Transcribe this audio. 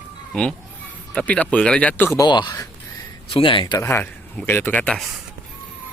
Tapi tak apa, kalau jatuh ke bawah sungai tak tahan, bukan jatuh ke atas.